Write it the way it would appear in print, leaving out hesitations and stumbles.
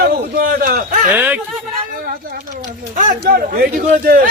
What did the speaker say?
এইটি করেছে।